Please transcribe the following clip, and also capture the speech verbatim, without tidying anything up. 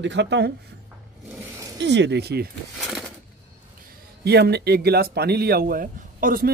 दिखाता हूँ। ये देखिए, ये हमने एक गिलास पानी लिया हुआ है और उसमें।